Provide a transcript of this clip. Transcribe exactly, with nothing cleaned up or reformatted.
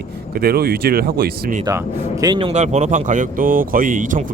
그대로 유지를 하고 있습니다. 개인 용달 번호판 가격도 거의 이천구백.